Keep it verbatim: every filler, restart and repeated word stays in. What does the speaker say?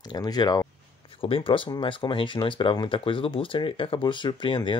É, no geral, ficou bem próximo, mas como a gente não esperava muita coisa do booster, acabou surpreendendo.